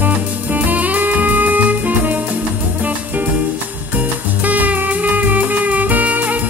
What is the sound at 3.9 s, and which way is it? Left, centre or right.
Music, right.